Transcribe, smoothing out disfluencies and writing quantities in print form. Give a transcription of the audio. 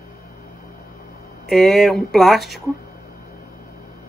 É um plástico.